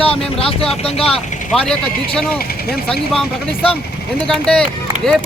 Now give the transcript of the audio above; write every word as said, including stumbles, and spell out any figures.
మేము రాష్ట్ర వ్యాప్తంగా వారి యొక్క దీక్షను మేము సంఘీభావం ప్రకటిస్తాం. ఎందుకంటే రేపు.